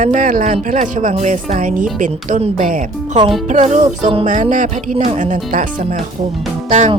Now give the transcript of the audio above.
หน้าลานพระราชวังแวร์ซายน์นี้เป๋นต้นแบบของพระรูปทรงม้าหน้าพระที่นั่งอนันตสมาคม ต่าง